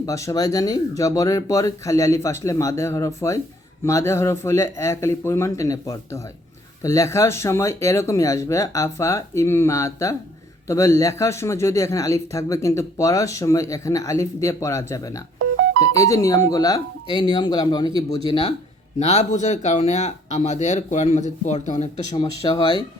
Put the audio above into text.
বা সবাই জানি জবরের পর খালি আলিফ আসলে মাদে হরফ হয়, মাদে হরফ হলে এক আলিফ পরিমাণ টেনে পড়তে হয়। তো লেখার সময় এরকমই আসবে আফা ইম্মাতা। তবে লেখার সময় যদি এখানে আলিফ থাকবে, কিন্তু পড়ার সময় এখানে আলিফ দিয়ে পড়া যাবে না। তো এই যে নিয়মগুলা, এই নিয়মগুলো আমরা অনেকেই বুঝি না। না বোঝার কারণে আমাদের কোরআন মাজিদ পড়তে অনেকটা সমস্যা হয়।